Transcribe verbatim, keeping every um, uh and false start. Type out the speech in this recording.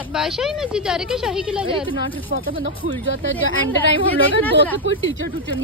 बादशाही मस्जिद जा रहे कि शाही किला जा रहे? इतना ट्रिप आता है, बंदा खुल जाता है। एंड टाइम हम लोग दो से कोई टीचर टूचर।